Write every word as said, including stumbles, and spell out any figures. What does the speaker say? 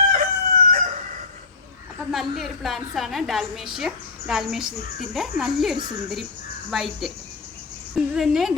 അപ്പം നല്ലൊരു പ്ലാന്റ്സ് ആണ് ഡാൽമേഷ്യ. ഡാൽമേഷ്യത്തിന്റെ നല്ലൊരു സുന്ദരി വൈറ്റ്. ഇത് തന്നെ.